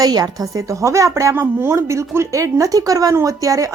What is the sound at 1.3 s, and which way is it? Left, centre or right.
Speech, right.